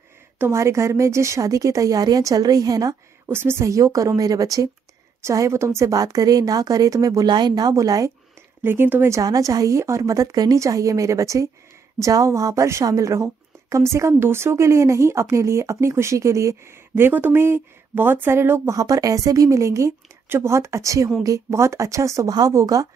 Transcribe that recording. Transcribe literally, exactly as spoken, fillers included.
तुम्हारे घर में जिस शादी की तैयारियां चल रही है ना, उसमें सहयोग करो मेरे बच्चे। चाहे वो तुमसे बात करे ना करे, तुम्हें बुलाए ना बुलाए, लेकिन तुम्हें जाना चाहिए और मदद करनी चाहिए मेरे बच्चे। जाओ वहां पर शामिल रहो, कम से कम दूसरों के लिए नहीं, अपने लिए, अपनी खुशी के लिए। देखो तुम्हें बहुत सारे लोग वहां पर ऐसे भी मिलेंगे जो बहुत अच्छे होंगे, बहुत अच्छा स्वभाव होगा।